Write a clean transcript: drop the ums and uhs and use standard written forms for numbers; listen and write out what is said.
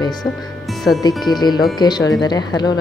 ಸದ್ಯಕ್ಕೆ ಇಲ್ಲಿ ಲೋಕೇಶ್ ಅವರಿದ್ದಾರೆ. ಹಲೋ.